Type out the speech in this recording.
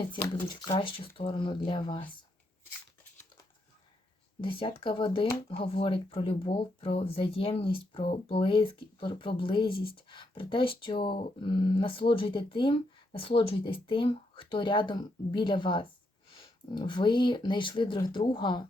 Будуть в кращу сторону для вас. Десятка води говорить про любов, про взаємність, про близькість, про те, що насолоджуйтесь тим, хто рядом біля вас. Ви знайшли друг друга.